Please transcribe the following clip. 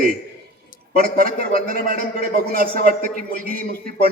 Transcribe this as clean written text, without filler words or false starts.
पण खरं तर वंदना मॅडम कडे बघून असं वाटतं की मुलगी नुसती.